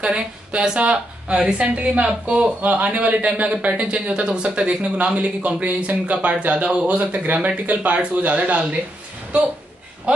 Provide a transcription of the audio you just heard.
करें तो ऐसा रिसेंटली मैं आपको आने वाले टाइम में अगर पैटर्न चेंज होता है तो हो सकता है देखने को ना मिले कि कॉम्प्रिहेंशन का पार्ट ज़्यादा हो सकता है ग्रामेटिकल पार्ट्स वो ज़्यादा डाल दे। तो और।